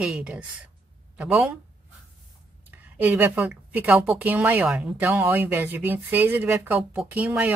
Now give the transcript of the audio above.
Carreiras, tá bom? Ele vai ficar um pouquinho maior. Então, ao invés de 26, ele vai ficar um pouquinho maior.